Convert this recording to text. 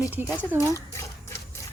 ঠিক আছে তোমার?